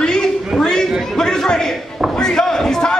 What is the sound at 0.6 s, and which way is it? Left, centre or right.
Chatter, centre.